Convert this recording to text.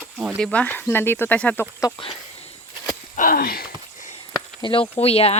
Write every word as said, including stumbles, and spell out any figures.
Oh, 'di ba? Nandito tayo sa tuktok. Ah. Hello, kuya.